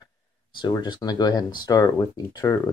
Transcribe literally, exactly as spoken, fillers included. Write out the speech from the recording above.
So we're just gonna go ahead and start with the turret.